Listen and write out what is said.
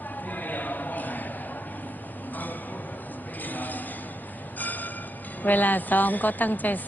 เวลาซ้อมก็ตั้งใจ